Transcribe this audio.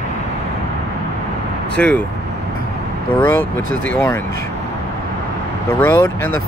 Two, the road, which is the orange. The road and the